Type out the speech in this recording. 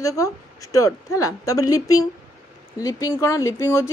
ଦେଖ, ଷ୍ଟଡ୍ ହେଲା। ତାପରେ ଲିପିଂ। ଲିପିଂ କ'ଣ? ଲିପିଂ ହେଉଛି।